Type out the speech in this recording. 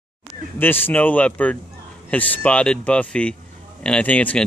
This snow leopard has spotted Buffy, and I think it's going to